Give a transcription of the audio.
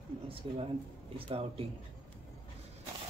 उसके बाद इसका आउटिंग।